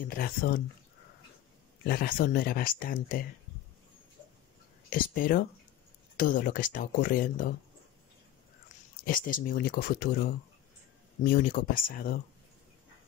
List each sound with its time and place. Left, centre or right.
0.0 s speech: left
1.9 s speech: left
4.8 s speech: left
9.0 s speech: left
11.2 s speech: left